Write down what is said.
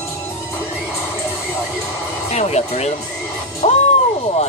And we got three of them. Oh,